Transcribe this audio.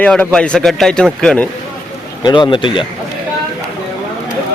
അവിടെ പൈസ കെട്ടായിട്ട് നിൽക്കുകയാണ്, ഇങ്ങോട്ട് വന്നിട്ടില്ല.